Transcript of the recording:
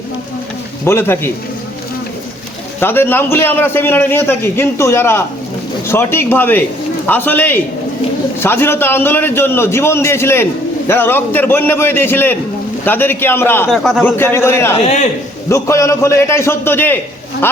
বলে থাকি, তাদের নামগুলি আমরা সেমিনারে নিয়ে থাকি। কিন্তু যারা সঠিকভাবে আসলেই স্বাধীনতা আন্দোলনের জন্য জীবন দিয়েছিলেন, যারা রক্তের বন্যা বয়ে দিয়েছিলেন, তাদেরকে আমরা ভ্রুক্ষেপই করি না। দুঃখজনক হলে এটাই সত্য যে।